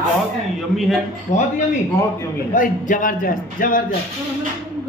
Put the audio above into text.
बहुत ही यम्मी है, बहुत ही यम्मी, बहुत यम्मी है भाई, जबरदस्त जबरदस्त।